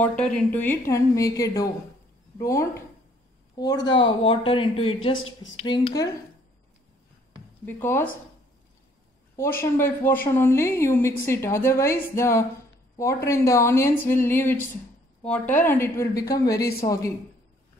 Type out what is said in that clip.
Water into it and make a dough. Don't pour the water into it, just sprinkle, because portion by portion only you mix it. Otherwise the water in the onions will leave its water and it will become very soggy.